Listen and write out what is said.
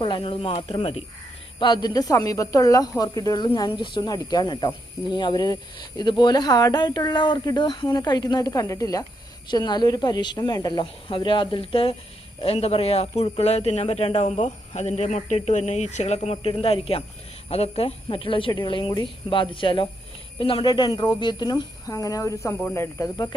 കൊള്ളാനുള്ളത് മാത്രം മതി. അപ്പോൾ അതിന്റെ സമീപത്തുള്ള ഓർക്കിഡുകളിലും ഞാൻ ജസ്റ്റ് ഒന്ന് അടിക്കാണ് കേട്ടോ. ഇനി അവർ ഇതുപോലെ ഹാർഡായിട്ടുള്ള ഓർക്കിഡ് അങ്ങനെ കഴിക്കുന്നതായിട്ട് കണ്ടിട്ടില്ല. പക്ഷെ എന്നാലും ഒരു പരീക്ഷണം വേണ്ടല്ലോ. അവർ അതിലത്തെ എന്താ പറയുക, പുഴുക്കളെ തിന്നാൻ പറ്റാണ്ടാവുമ്പോൾ അതിന്റെ മുട്ടയിട്ട് തന്നെ ഈച്ചകളൊക്കെ മുട്ടയിടുന്നതായിരിക്കാം. അതൊക്കെ മറ്റുള്ള ചെടികളെയും കൂടി ബാധിച്ചാലോ. പിന്നെ നമ്മുടെ ഡെൻഡ്രോബിയത്തിനും അങ്ങനെ ഒരു സംഭവം ഉണ്ടായിട്ടുണ്ട്. അതിപ്പോൾ